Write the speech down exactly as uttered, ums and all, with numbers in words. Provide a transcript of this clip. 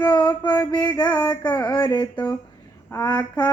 ગોપ ભેગા કરતો આખા.